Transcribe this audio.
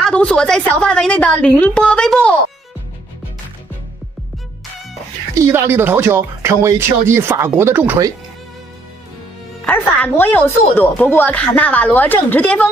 图索在小范围内的凌波微步。意大利的头球成为敲击法国的重锤。而法国也有速度，不过卡纳瓦罗正值巅峰。